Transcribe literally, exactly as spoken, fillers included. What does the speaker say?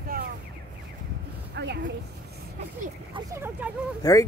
Oh yeah, it is. I see it. I see the ginormous. There he